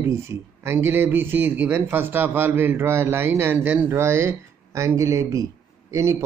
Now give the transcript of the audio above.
ABC. Angle ABC is given. First of all, we will draw a line and then draw a angle AB. Any